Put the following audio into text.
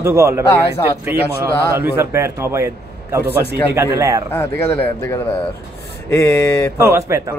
Autogol praticamente, esatto, il primo da Luis Alberto, ma poi è autogol di De Ketelaere. Ah, De Ketelaere, De Ketelaere. E oh, aspetta.